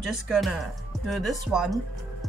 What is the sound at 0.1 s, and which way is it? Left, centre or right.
Speech, centre.